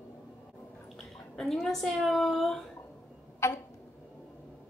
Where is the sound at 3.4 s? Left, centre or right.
Left.